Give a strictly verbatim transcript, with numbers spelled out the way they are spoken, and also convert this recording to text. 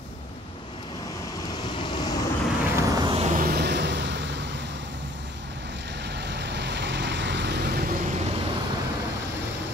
(no speech)